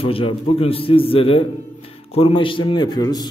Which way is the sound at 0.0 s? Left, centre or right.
Left.